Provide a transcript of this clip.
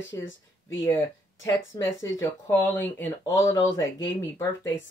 Wishes via text message or calling, and all of those that gave me birthday